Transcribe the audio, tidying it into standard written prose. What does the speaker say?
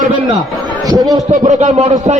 করবেন না। সমস্ত প্রকার মোটরসাইকেল।